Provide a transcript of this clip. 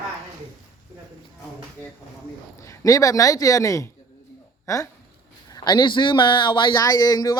นี่แบบไหนเจียนี่ ฮะ อันนี้ซื้อมาเอาไว้ย้ายเองหรือ